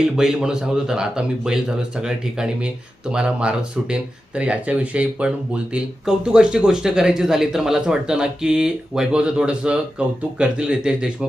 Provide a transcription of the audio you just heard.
बैल म्हणून सांगत होता ना, आता मी बैल झालो, सगळ्या ठिकाणी मी तुम्हाला मारत सुटेन, तर याच्याविषयी पण बोलतील. कौतुकाची गोष्ट करायची झाली तर मला असं वाटतं ना की वैभवचं थोडंसं कौतुक करतील रितेश देशमुख.